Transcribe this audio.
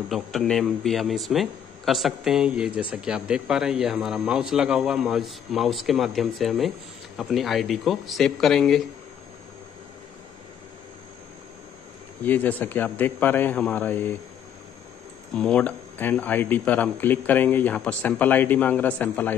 Doctor name भी हम इसमें कर सकते हैं। ये जैसा कि आप देख पा रहे हैं, ये हमारा माउस लगा हुआ, माउस के माध्यम से हमें अपनी आईडी को सेव करेंगे। ये जैसा कि आप देख पा रहे हैं, हमारा ये mode and ID पर हम क्लिक करेंगे। यहाँ पर सैंपल आईडी मांग रहा है, सैंपल।